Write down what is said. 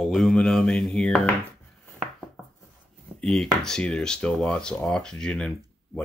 Aluminum in here. You can see there's still lots of oxygen and